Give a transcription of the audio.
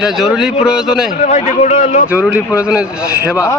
জরুরি প্রয়োজনে সেবা।